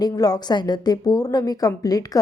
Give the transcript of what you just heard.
Vlogs आहे ना ते पूर्ण मी कंप्लीट.